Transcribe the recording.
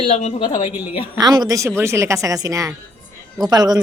মতো কথা কই কি লিগা? আমগো দেশে বরিশালের কাছাকাছি না, গোপালগঞ্জ।